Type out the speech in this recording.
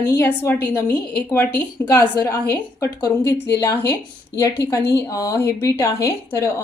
आणि याच वाटीनं मी एक वाटी गाजर आहे कट करून घेतलेला आहे. या ठिकाणी हे बीट आहे, तर.